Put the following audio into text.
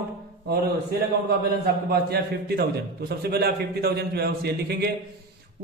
और sale account का balance आपके पास है 50,000। तो सबसे पहले आप 50,000 जो है वो सेल लिखेंगे।